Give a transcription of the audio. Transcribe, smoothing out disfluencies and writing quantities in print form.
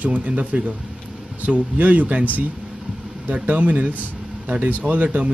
Shown in the figure. So here you can see the terminals, that is all the terminals.